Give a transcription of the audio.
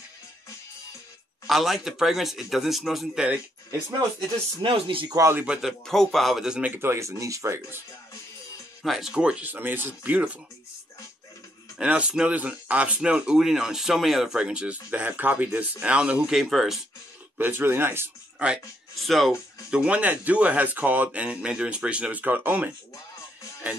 I like the fragrance. It doesn't smell synthetic. It just smells niche quality, but the profile of it doesn't make it feel like it's a niche fragrance. All right, it's gorgeous. I mean, it's just beautiful. And I've smelled this, and I've smelled Oudin on so many other fragrances that have copied this, and I don't know who came first, but it's really nice. All right, so the one that Dua has called and made their inspiration of is called Omen. And